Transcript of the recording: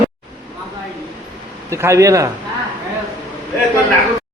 তুই খাইবি না?